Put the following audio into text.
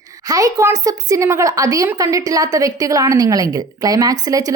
high concept സിനിമകൾ അധികം കണ്ടിട്ടില്ലാത്ത വ്യക്തികളാണ് നിങ്ങളെങ്കിൽ ക്ലൈമാക്സിലെ ചില